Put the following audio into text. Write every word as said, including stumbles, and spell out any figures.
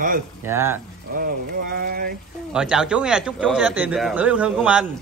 Dạ. Ờ, bye bye. Rồi chào chú nha, chúc chú sẽ tìm được một nửa yêu thương của mình.